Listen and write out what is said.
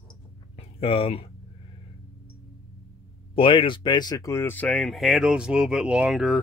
Blade is basically the same. Handle's a little bit longer.